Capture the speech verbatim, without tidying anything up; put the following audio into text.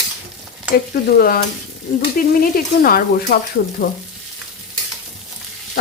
একটু দু দু তিন মিনিট একটু নাড়বো সব শুদ্ধ।